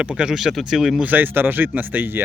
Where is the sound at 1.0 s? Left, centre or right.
Right.